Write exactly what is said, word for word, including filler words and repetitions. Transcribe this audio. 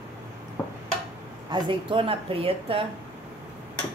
Azeitona preta.